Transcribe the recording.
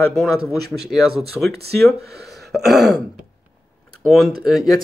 Monate, wo ich mich eher so zurückziehe. Und jetzt